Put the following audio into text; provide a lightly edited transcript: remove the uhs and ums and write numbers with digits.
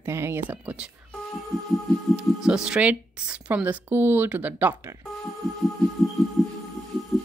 हैं ये सब कुछ। So straight from the school to the doctor.